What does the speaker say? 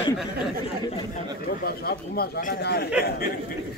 Ndobva zvaguma zvakadaro.